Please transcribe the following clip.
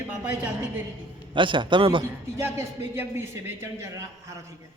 બાપાએ ચાલતી કરી હતી. અચ્છા, તમે ત્રીજા કેસ બે જગ બી છે, બે ત્રણ જરા હારો થઈ ગયા.